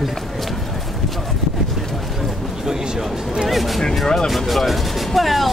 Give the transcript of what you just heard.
You got your shot. In your element, so. Well.